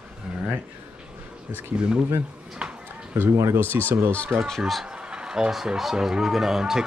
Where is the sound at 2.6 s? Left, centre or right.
Centre.